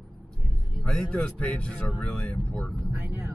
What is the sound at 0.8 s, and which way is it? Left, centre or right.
A man's voice, centre.